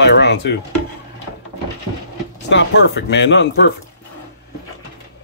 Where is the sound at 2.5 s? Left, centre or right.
Left.